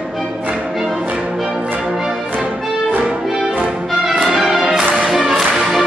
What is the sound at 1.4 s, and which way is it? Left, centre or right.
Music, centre.